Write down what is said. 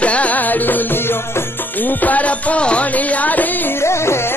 गाड़ू लियो ऊपर पानी आरी रे।